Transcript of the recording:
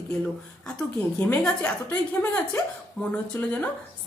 গেল। এত ঘেমে গেছে, এতটাই ঘেমে গেছে, মনে হচ্ছিল যেন।